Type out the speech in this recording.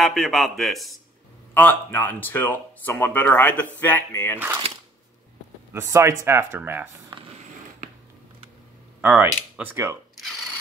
Happy about this. Not until someone better hide the fat man. The site's aftermath. Alright, let's go.